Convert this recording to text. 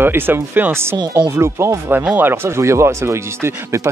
Et ça vous fait un son enveloppant vraiment. Alors ça, ça doit y avoir, ça doit exister, mais pas